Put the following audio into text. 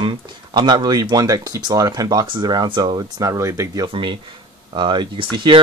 I'm not really one that keeps a lot of pen boxes around, so it's not really a big deal for me. You can see here,